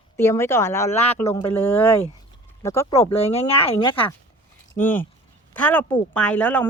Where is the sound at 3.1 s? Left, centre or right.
Left.